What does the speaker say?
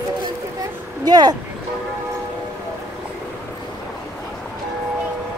Nie.